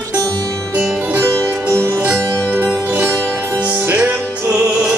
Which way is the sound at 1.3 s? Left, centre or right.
Right.